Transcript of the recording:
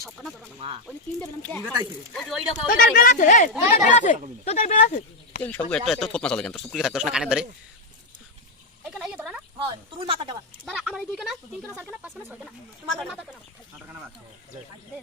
সব কানা ধরা না। ওই তিনটা বেলাম। তোদের বেল আছে, তোদের বেল আছে, তোদের বেল আছে। সব এত এত থোতমা চলে কেন? তোর সুপুরি থাকতো না কানের ধারে। এখানে ইয়ে ধরা না হয়। তুমি মাথা ডাবা। দাঁড়া, আমার এই দুই কানা, তিন কানা, চার কানা, পাঁচ কানা, ছয় কানা। মাথা কানা।